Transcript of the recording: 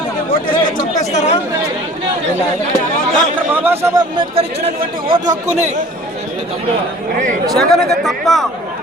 ఓటేస్తే చంపేస్తారా? డాక్టర్ బాబాసాహెబ్ అంబేద్కర్ ఇచ్చినటువంటి ఓటు హక్కుని జగన్కి తప్ప.